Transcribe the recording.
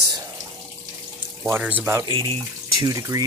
Water's about 82 degrees.